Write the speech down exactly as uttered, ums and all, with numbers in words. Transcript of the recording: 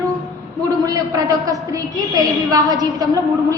మూడు ముళ్ళు ప్రతి ఒక్క స్త్రీకి పెళ్లి వివాహ జీవితంలో మూడు ముళ్ళు.